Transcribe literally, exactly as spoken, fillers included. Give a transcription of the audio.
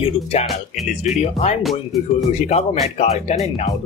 YouTube channel. In this video, I am going to show you Chicago Med cars tunnel now.